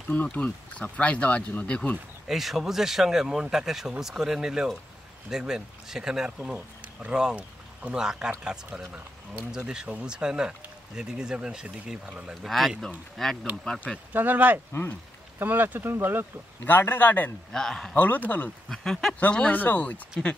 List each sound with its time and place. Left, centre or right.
0.1 s speech: centre
2.2 s speech: centre
12.4 s speech: centre
14.1 s speech: right
16.6 s speech: left
17.5 s speech: centre
17.9 s speech: left
18.7 s speech: centre
19.3 s speech: centre